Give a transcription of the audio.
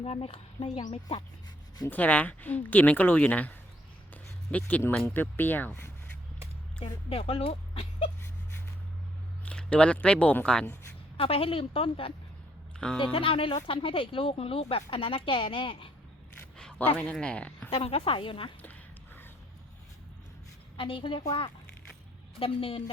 ว่าไม่ยังไม่จัด ใช่ไหม อืม กลิ่นมันก็รู้อยู่นะ ได้กลิ่นเหมือนเปรี้ยว เดี๋ยวก็รู้ ๆหรือว่าไปบ่มก่อน เอาไปให้ลืมต้นก่อน อ๋อ เดี๋ยวฉันเอาในรถฉันให้เธออีกลูกลูกแบบอันนั้นนะแก่แน่ ว่าไว้นั่นแหละ แต่มันก็ใสอยู่นะ อันนี้เขาเรียกว่าดำเนิน